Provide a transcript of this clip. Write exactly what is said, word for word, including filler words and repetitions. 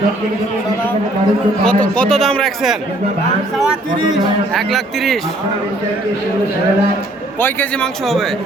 কত কত দাম রাখছেন? এক লাখ তিরিশ। কয় কেজি মাংস হবে?